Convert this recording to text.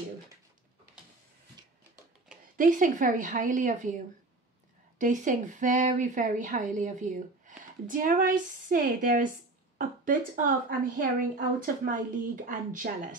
You. They think very highly of you. They think very, very highly of you. Dare I say there's a bit of, I'm hearing out of my league and jealous.